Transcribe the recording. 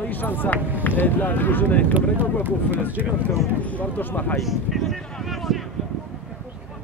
I szansa dla drużyny Chrobrego Głogów z dziewiątką Bartosz Machaj.